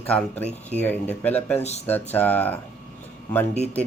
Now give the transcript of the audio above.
Country here in the Philippines that's mandated.